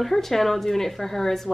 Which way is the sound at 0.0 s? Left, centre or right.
Centre.